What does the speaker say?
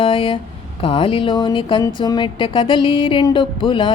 కాలిలోని కంచు మెట్టె కదలి రెండొప్పులా.